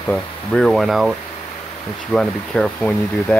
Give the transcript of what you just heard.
The rear one out, which you want to be careful when you do that.